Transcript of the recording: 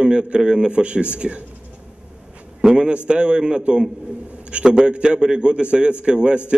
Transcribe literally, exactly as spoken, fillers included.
Откровенно фашистских. Но мы настаиваем на том, чтобы октябрь и годы советской власти.